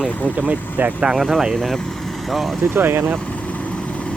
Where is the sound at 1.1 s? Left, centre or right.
Centre.